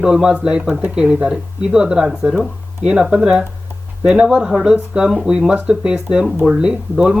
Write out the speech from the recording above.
Dolma's life ಅಂತ ಕೇಳಿದ್ದಾರೆ. ಇದು ಅದರ ಆನ್ಸರು. ಏನಪ್ಪ ಅಂದ್ರೆ, "Whenever hurdles come, we must face them boldly." Dolma.